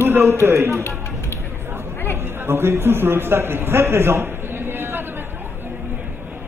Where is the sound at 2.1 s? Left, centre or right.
Right.